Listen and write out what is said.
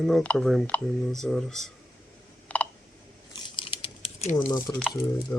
Сигналка вимкнена зараз. Вона працює.